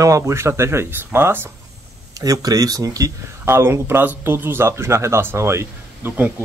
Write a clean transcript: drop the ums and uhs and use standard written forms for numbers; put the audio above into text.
É uma boa estratégia isso. Mas eu creio sim que a longo prazo todos os hábitos na redação aí do concurso.